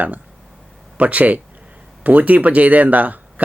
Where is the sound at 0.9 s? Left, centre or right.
Right.